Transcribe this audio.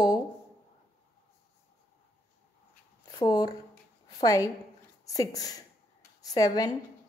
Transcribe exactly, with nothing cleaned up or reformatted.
Four, five, six, seven.